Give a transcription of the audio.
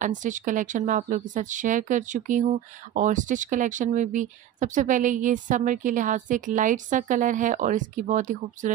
Unstitch collection मैं आप लोगों के साथ शेयर कर चुकी हूँ और स्टिच कलेक्शन में भी। सबसे पहले ये समर के लिहाज से एक लाइट सा कलर है और इसकी बहुत ही खूबसूरत।